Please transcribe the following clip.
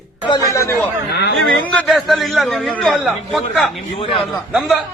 ಇಲ್ಲ ನೀವು ಹಿಂದೂ ದೇಶದಲ್ಲಿ ಇಲ್ಲ, ನೀವು ಹಿಂದೂ ಅಲ್ಲ ಪಕ್ಕ. ನಮ್ದು.